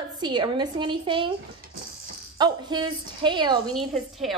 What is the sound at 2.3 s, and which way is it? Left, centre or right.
A woman's voice, centre.